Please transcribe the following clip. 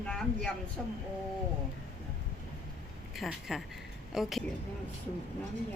น้ำยำส้มโอ ค่ะค่ะโอเค เขียนว่าสูตรน้ำย